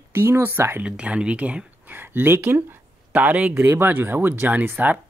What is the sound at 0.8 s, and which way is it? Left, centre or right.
Speech, centre.